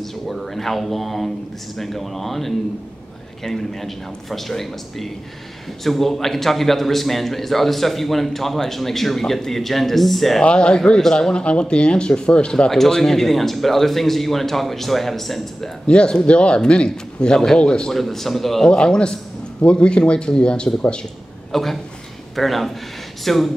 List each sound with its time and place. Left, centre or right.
0.0 s a man's voice: centre
10.4 s a man's voice: centre
12.7 s a man's voice: centre
15.9 s a man's voice: centre
17.9 s a man's voice: centre
18.7 s a man's voice: centre
21.5 s a man's voice: centre